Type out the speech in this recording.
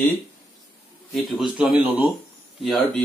এই ত্ৰিভুজটো আমি ললো, ইয়াৰ বি।